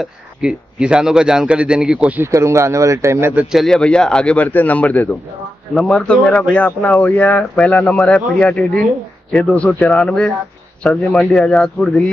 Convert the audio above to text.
कि किसानों का जानकारी देने की कोशिश करूंगा आने वाले टाइम में। तो चलिए भैया आगे बढ़ते, नंबर दे दो। नंबर तो मेरा भैया अपना वही है, पहला नंबर है प्रिया ट्रेडिंग 6293, सब्जी मंडी आजादपुर दिल्ली।